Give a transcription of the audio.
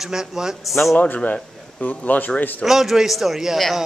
Laundromat once. Not a laundromat, lingerie store. Lingerie store, yeah.